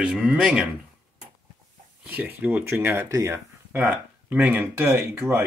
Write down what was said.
Is minging. Yeah, you don't want to drink that, do you? Right, minging, dirty grey.